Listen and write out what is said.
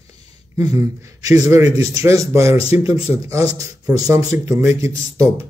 She is very distressed by her symptoms and asks for something to make it stop.